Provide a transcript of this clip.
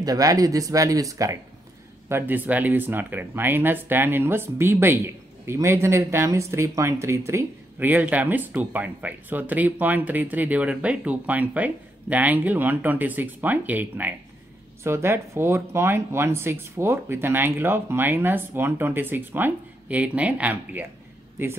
The value, this value is correct, but this value is not correct. Minus tan inverse B by A. The imaginary term is 3.33, real term is 2.5. So 3.33 divided by 2.5, the angle 126.89. So that 4.164 with an angle of minus 126.89 ampere. This